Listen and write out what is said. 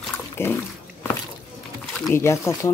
Ok. Y ya estas son.